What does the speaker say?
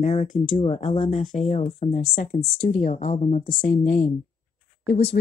American duo LMFAO from their second studio album of the same name. It was